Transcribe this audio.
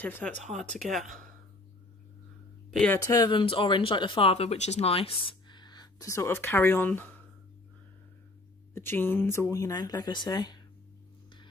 So it's hard to get. But yeah, two of them's orange like the father, which is nice to sort of carry on the genes or, you know, legacy.